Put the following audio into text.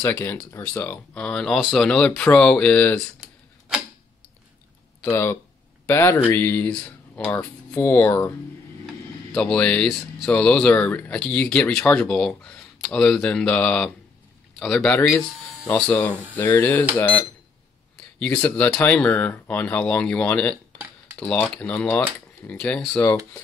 Second or so. And also another pro is the batteries are 4 AA's, so those are, you get rechargeable other than the other batteries. And also there it is, that you can set the timer on how long you want it to lock and unlock. Okay, so.